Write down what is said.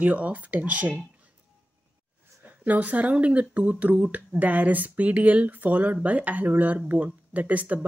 Of tension. Now surrounding the tooth root there is PDL followed by alveolar bone, that is the